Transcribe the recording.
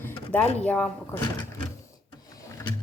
Далі я вам покажу.